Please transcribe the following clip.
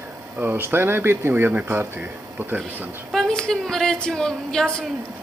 Šta je najbitnije u jednoj partiji, po tebi, Sandra? Pa mislim, recimo, ja sam